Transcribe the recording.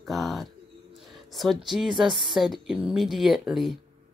God. So Jesus said immediately,